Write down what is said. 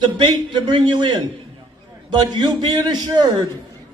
The bait to bring you in. But you be it assured,